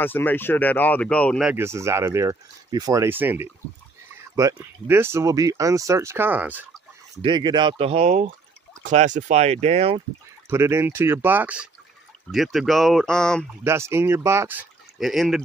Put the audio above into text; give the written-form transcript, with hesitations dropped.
To make sure that all the gold nuggets is out of there before they send it. But this will be unsearched cons. Dig it out the hole, classify it down, put it into your box, get the gold that's in your box, and in the